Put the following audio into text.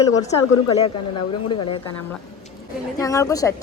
കുറച്ച് ആൾക്കാരും കളിയാക്കാനുണ്ട്, അവരും കൂടി കളിയാക്കാൻ നമ്മളെ. ഞങ്ങൾക്കും.